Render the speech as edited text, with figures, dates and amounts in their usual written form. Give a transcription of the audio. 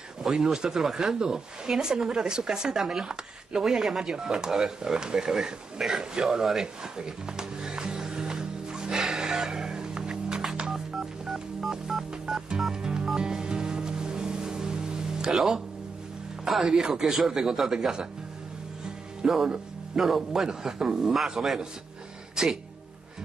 Hoy no está trabajando. ¿Tienes el número de su casa? Dámelo. Lo voy a llamar yo. Bueno, a ver, deja, yo lo haré. Aquí. ¿Aló? Ay, viejo, qué suerte encontrarte en casa. No, bueno, más o menos. Sí.